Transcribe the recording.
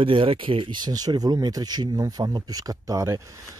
Vedere che i sensori volumetrici non fanno più scattare.